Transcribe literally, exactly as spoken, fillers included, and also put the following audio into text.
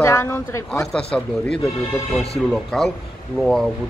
De anul trecut? Asta s-a dorit de către tot Consiliul Local, nu a avut.